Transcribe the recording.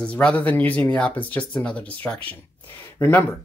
Rather than using the app as just another distraction. Remember,